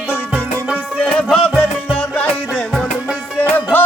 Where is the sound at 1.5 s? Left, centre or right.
Right.